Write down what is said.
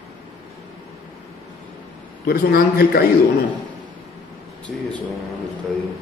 ¿Tú eres un ángel caído o no? Sí, soy un ángel caído.